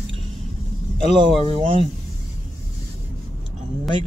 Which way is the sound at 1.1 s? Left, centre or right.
Right.